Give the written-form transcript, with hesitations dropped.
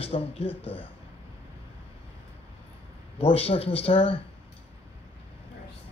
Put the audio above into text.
Don't get that. Verse 6, Miss Terry? Verse.